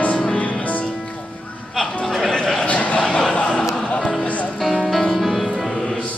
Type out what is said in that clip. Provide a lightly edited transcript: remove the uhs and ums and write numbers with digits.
Unison.